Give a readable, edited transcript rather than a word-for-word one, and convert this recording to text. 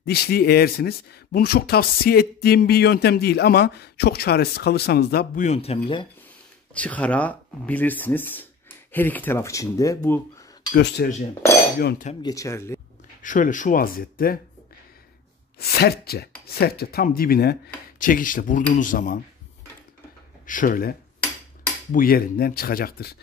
Dişliği eğersiniz. Bunu çok tavsiye ettiğim bir yöntem değil ama çok çaresiz kalırsanız da bu yöntemle çıkarabilirsiniz. Her iki taraf için de bu göstereceğim yöntem geçerli. Şöyle şu vaziyette sertçe, sertçe tam dibine çekiçle vurduğunuz zaman şöyle bu yerinden çıkacaktır.